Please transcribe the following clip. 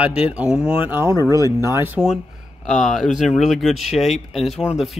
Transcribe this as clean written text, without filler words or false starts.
I did own one. I owned a really nice one. It was in really good shape, and it's one of the few.